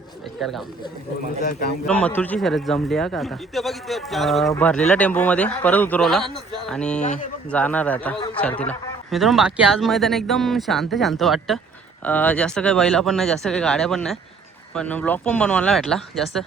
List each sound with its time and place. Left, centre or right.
0.3 s a man's voice: centre
1.4 s a man's voice: left
1.9 s a man's voice: centre